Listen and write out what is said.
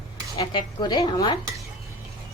এক এক করে আমার।